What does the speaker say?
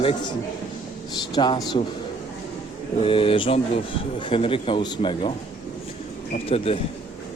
Kolekcji z czasów rządów Henryka VIII. A wtedy